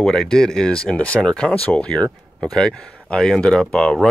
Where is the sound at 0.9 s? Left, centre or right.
Left.